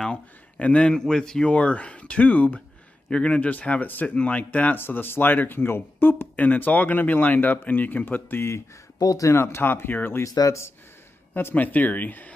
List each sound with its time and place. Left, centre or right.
0.0 s speech: centre; by 8.6 s left
9.0 s speech: left
9.3 s speech: left
11.3 s speech: left